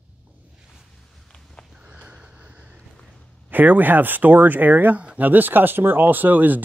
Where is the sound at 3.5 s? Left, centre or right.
Right.